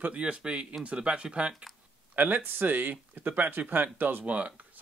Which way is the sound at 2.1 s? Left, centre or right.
Right.